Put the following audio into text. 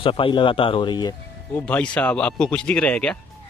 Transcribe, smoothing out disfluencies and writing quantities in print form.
सफाई लगातार हो रही है। ओ भाई साहब, आपको कुछ दिख रहा है क्या?